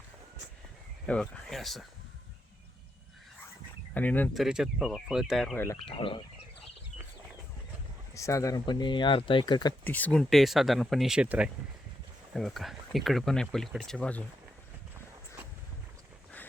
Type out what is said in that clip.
हे बघा, हे असं. आणि नंतर याच्यात बघा फळ तयार व्हायला लागतं हळूहळू. साधारणपणे अर्धा एकर का 30 गुंठे साधारणपणे क्षेत्र आहे. हे बघा, इकडं पण आहे पलीकडच्या बाजूला.